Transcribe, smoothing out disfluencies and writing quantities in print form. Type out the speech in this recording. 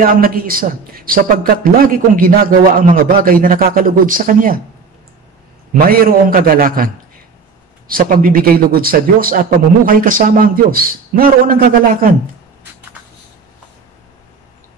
Ang nag-iisa, sapagkat lagi kong ginagawa ang mga bagay na nakakalugod sa Kanya. Mayroong kagalakan sa pagbibigay lugod sa Diyos at pamumuhay kasama ang Diyos. Naroon ang kagalakan.